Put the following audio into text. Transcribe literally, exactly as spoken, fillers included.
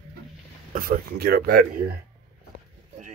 If I can get up out of here.